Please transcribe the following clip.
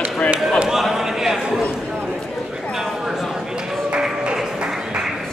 Brandon, come on.